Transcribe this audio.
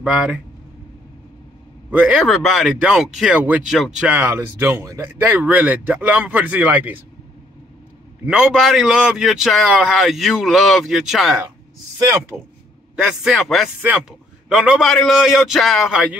Everybody. But everybody don't care what your child is doing. They really don't. I'm gonna put it to you like this. Nobody love your child how you love your child. Simple. That's simple. That's simple. Don't nobody love your child how you